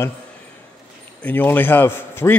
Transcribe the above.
And you only have 3